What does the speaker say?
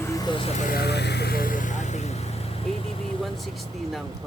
Dito sa Palawan, ito po yung ating ADV 160 ng